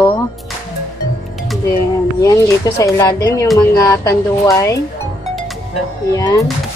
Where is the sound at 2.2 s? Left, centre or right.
Centre.